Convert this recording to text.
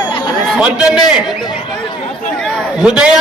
పొద్దున్నే ఉదయం.